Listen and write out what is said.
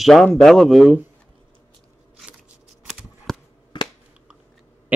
Jean Beliveau.